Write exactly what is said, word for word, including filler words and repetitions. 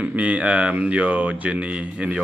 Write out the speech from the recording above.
Me um, your journey in your.